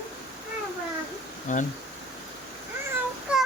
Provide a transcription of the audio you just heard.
An?